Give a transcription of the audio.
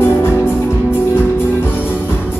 (no speech)